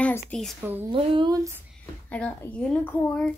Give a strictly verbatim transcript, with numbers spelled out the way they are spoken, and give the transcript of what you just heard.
It has these balloons. I got a unicorn.